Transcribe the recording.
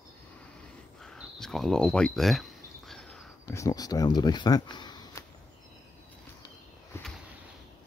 There's quite a lot of weight there. Let's not stay underneath that.